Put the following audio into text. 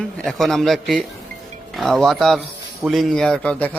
এখন আমরা একটি water cooling aerator দেখা।